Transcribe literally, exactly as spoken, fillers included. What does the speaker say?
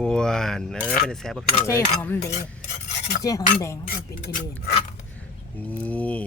วนเออเป็นแซ่บบ่พี่น้องเอ้ ใส่ ย หอมแดง ใส่หอมแดงมันก็เป็นเอเลน นี่